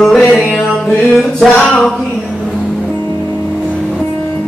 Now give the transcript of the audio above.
Let him do the talking.